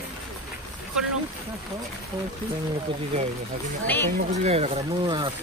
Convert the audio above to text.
คุณลุง 戦国時代に始め、戦国時代だからもう。